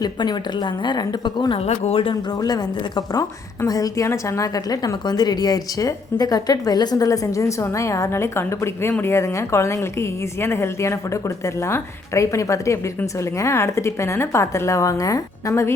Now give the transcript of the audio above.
Flip பண்ணி விட்டுறலாங்க. ரெண்டு பக்கமும் நல்லா கோல்டன் ப்ரௌனில் வெந்ததுக்கப்புறம் நம்ம ஹெல்த்தியான சன்னா கட்லெட் நமக்கு வந்து ரெடி ஆயிடுச்சு. இந்த கட்லெட் வெள்ளை சுண்டலில் செஞ்சுன்னு சொன்னால் யாருனாலையும் கண்டுபிடிக்கவே முடியாதுங்க. குழந்தைங்களுக்கு ஈஸியாக அந்த ஹெல்த்தியான ஃபுட்டை கொடுத்துடலாம். ட்ரை பண்ணி பார்த்துட்டு எப்படி இருக்குன்னு சொல்லுங்கள். அடுத்த டிப் என்னென்னு பார்த்துடலாம் வாங்க. நம்ம.